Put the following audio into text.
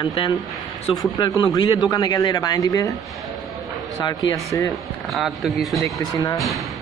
ত্যান। সো ফুটপাতের কোনো গ্রিলের দোকানে গেলে এটা বানিয়ে দিবে। আর কি আছে? আর তো কিছু দেখতেছি না।